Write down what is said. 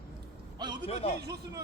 아니 어드밴티지 줬으면.